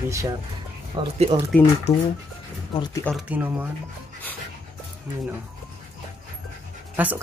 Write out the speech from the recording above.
Siya. Arte-arte nito. Arte-arte naman. Yun oh. Pasok.